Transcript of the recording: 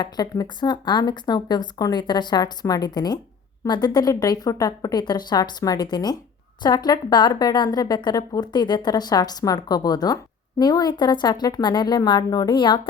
Chocolate mix, ಆ ಮಿಕ್ಸ್ನ ಉಪಯೋಗಿಸ್ಕೊಂಡು ಈ ಥರ ಶಾರ್ಟ್ಸ್ ಮಾಡಿದ್ದೀನಿ. ಮಧ್ಯದಲ್ಲಿ ಡ್ರೈ ಫ್ರೂಟ್ ಹಾಕ್ಬಿಟ್ಟು ಈ ಥರ ಶಾರ್ಟ್ಸ್ ಮಾಡಿದ್ದೀನಿ. ಚಾಕ್ಲೇಟ್ ಬಾರ್ ಬೇಡ ಅಂದರೆ ಬೇಕಾದ್ರೆ ಪೂರ್ತಿ ಇದೇ ಥರ ಶಾರ್ಟ್ಸ್ ಮಾಡ್ಕೋಬೋದು. ನೀವು ಈ ಥರ ಚಾಕ್ಲೇಟ್ ಮನೆಯಲ್ಲೇ ಮಾಡಿ ನೋಡಿ ಯಾವ.